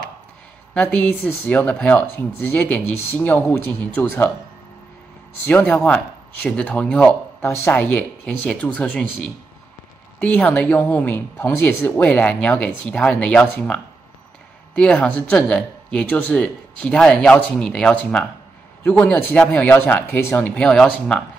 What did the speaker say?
那第一次使用的朋友，请直接点击新用户进行注册。使用条款选择同意后，到下一页填写注册讯息。第一行的用户名，同时也是未来你要给其他人的邀请码。第二行是证人，也就是其他人邀请你的邀请码。如果你有其他朋友邀请码，可以使用你朋友邀请码。